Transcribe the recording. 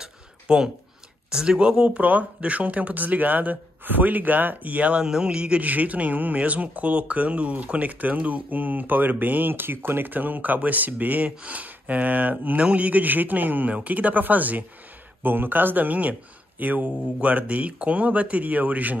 Bom, desligou a GoPro, deixou um tempo desligada, foi ligar e ela não liga de jeito nenhum, mesmo conectando um power bank, conectando um cabo USB, não liga de jeito nenhum, né? O que que dá pra fazer? Bom, no caso da minha, eu guardei com a bateria original.